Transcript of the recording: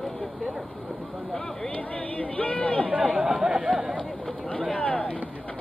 Easy, easy, easy.